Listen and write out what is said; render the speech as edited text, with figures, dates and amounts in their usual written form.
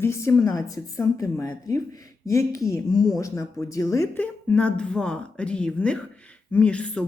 18 сантиметрів, які можна поділити на два рівних між собою.